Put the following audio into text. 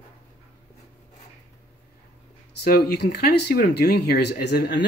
So you can kind of see what I'm doing here is I'm